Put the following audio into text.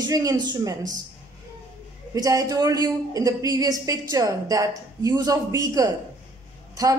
Measuring instruments, which I told you in the previous picture, that use of beaker,